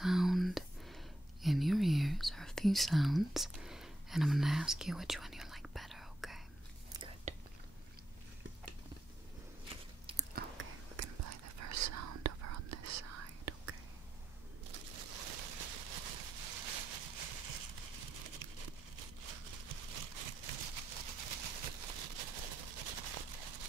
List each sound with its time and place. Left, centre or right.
0.0 s whispering: centre
10.3 s whispering: right
14.7 s a sound: right